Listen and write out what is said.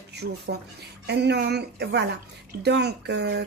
تشوفوا انه voilà. Donc.